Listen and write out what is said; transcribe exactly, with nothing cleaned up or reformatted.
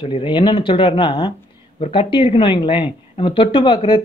சொல்லிடுறேன். என்னென்னு சொல்கிறாருன்னா, ஒரு கட்டி இருக்குன்னு வைங்களேன், நம்ம தொட்டு பார்க்குறது.